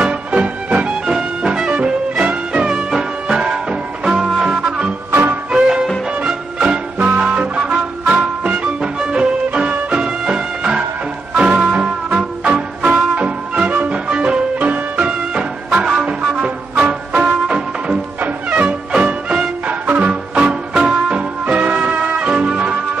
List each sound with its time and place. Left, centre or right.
0.0 s music: right
5.1 s music: right
5.5 s music: centre
13.7 s music: right
13.9 s music: right
14.6 s music: right